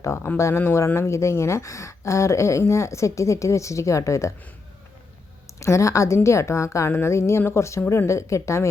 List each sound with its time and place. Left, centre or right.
0.0 s speech: left
5.5 s speech: left